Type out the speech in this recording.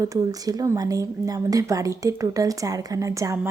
তুলছিল। মানে আমাদের বাড়িতে টোটাল চারখানা জামা।